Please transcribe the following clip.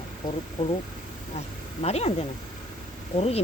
말이 안 되네. 고르기.